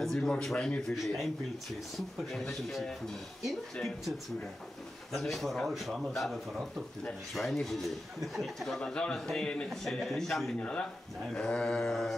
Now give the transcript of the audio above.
Also ich mag Schweinefilet. Steinpilze, super Steinpilze gefunden. Gibt's jetzt wieder. Das ist verrat, schau mal, so verrat doch das nicht. Schweinefilet. Mit Gorgonzola, nee, mit Champignon, oder? Nein.